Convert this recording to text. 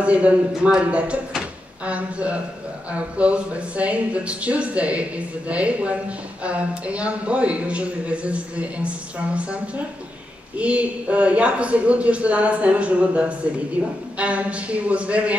Jedan mali dečak. And I'll close by saying that Tuesday is the day when a young boy usually visits the Incest Trauma Center. I jako se ljutio što danas ne možemo da se vidimo. And he was very